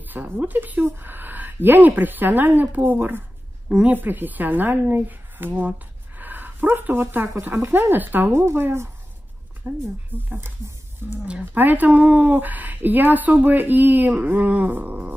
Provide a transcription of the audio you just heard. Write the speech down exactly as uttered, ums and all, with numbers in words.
Вот и все. Я не профессиональный повар, не профессиональный, вот. Просто вот так вот. Обыкновенная столовая. Правильно, всё так. Поэтому я особо и